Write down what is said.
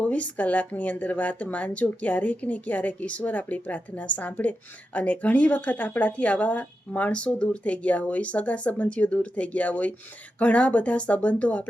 24 કલાકની અંદર વાત માનજો, ક્યારેક ને ક્યારેક ઈશ્વર આપણી પ્રાર્થના સાંભળે. અને ઘણી વખત આપણાથી આવા માણસો દૂર થઈ ગયા હોય, સગા સંબંધીઓ દૂર થઈ ગયા હોય, ઘણા બધા સંબંધો.